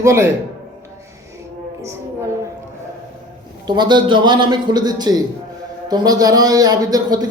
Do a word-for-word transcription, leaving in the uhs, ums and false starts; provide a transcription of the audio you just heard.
বলে? কিছুই বল না। তোমাদের জবান আমি খুলে দিচ্ছি, তোমরা যারা এই আবিদের ক্ষতি।